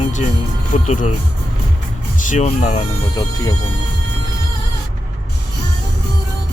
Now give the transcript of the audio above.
진 부두를 지원 나가는 거죠, 어떻게 보면.